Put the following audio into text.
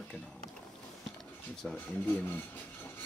Working on. It's an Indian.